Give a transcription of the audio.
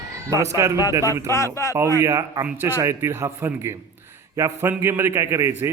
नमस्कार विद्यार्थी मित्रांनो, पाहूया आमच्या शाळेतील हा फन गेम. या फन गेममध्ये काय करायचे?